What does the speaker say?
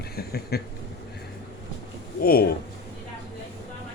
โอ้